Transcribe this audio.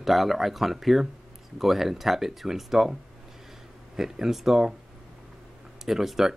Dialer icon appear. Go ahead and tap it to install. Hit install. It'll start